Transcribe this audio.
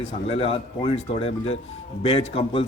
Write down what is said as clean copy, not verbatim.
सांगलेले आहात पॉयंट्स थोडे, म्हणजे बॅच कंपल्सरी.